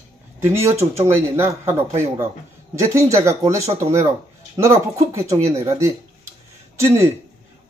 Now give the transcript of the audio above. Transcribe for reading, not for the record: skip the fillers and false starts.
Tini yo chung chounglai nai na, hanao phaiyong rao. Je thing zaga college wo tongnai rao, nrao pho khub khe choung ye nai ra di. Chini